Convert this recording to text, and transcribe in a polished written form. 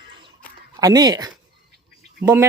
อันนี้ บ่แม่น